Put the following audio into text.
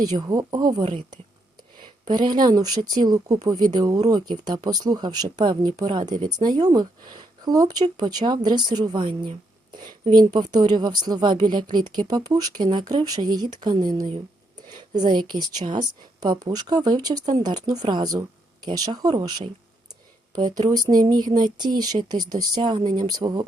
Його говорити. Переглянувши цілу купу відеоуроків та послухавши певні поради від знайомих, хлопчик почав дресирування. Він повторював слова біля клітки папужки, накривши її тканиною. За якийсь час папужка вивчив стандартну фразу «Кеша хороший». Петрусь не міг натішитись досягненням свого.